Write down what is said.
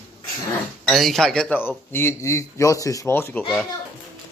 And you can't get that up. You're too small to go up there. No.